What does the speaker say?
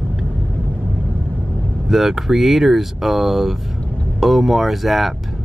The creators of Omar's app.